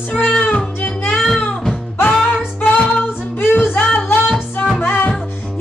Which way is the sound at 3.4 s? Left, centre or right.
Left.